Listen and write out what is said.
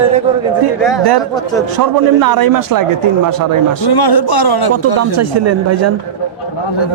সর্বনিম্ন 2.5 মাস লাগে, 3 মাস 2.5 মাস। কত দাম চাইছিলেন ভাইজান?